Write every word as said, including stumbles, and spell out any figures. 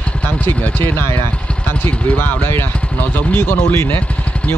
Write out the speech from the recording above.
Tăng chỉnh ở trên này này, tăng chỉnh vì vào đây này, nó giống như con Olin đấy. Nhưng